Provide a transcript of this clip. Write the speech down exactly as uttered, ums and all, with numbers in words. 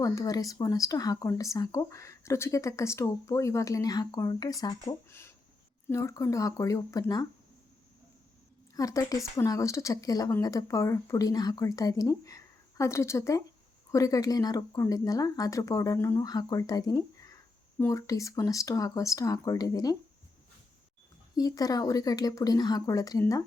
ಒಂದೂವರೆ ಸ್ಪೂನಷ್ಟು ಹಾಕ್ಕೊಂಡ್ರೆ ಸಾಕು. ರುಚಿಗೆ ತಕ್ಕಷ್ಟು ಉಪ್ಪು ಇವಾಗಲೇ ಹಾಕ್ಕೊಂಡ್ರೆ ಸಾಕು. ನೋಡಿಕೊಂಡು ಹಾಕ್ಕೊಳ್ಳಿ ಉಪ್ಪನ್ನು. ಅರ್ಧ ಟೀ ಸ್ಪೂನ್ ಆಗೋಷ್ಟು ಚಕ್ಕೆ ಲವಂಗದ ಪೌ ಪುಡಿನ ಹಾಕ್ಕೊಳ್ತಾ ಇದ್ದೀನಿ. ಅದ್ರ ಜೊತೆ ಹುರಿಗಡಲೆನ ರುಬ್ಕೊಂಡಿದ್ನಲ್ಲ, ಅದ್ರ ಪೌಡರ್ನೂ ಹಾಕ್ಕೊಳ್ತಾ ಇದ್ದೀನಿ. ಮೂರು ಟೀ ಸ್ಪೂನಷ್ಟು ಆಗುವಷ್ಟು ಹಾಕ್ಕೊಂಡಿದ್ದೀನಿ. ಈ ಥರ ಹುರಿಗಡಲೆ ಪುಡಿನ ಹಾಕ್ಕೊಳ್ಳೋದ್ರಿಂದ.